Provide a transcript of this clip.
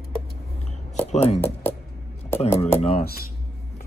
It's playing really nice.